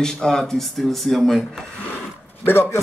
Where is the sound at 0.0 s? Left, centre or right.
Centre.